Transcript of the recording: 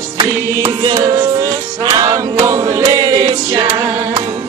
Jesus, I'm gonna let it shine.